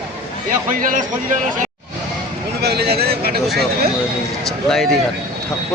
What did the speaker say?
দর্শক, আমরা এসেছি লাহিড়ীহাট। ঠাকুর।